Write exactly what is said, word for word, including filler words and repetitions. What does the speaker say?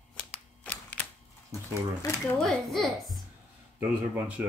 Some sort of Okay, what is this? Those are a bunch of.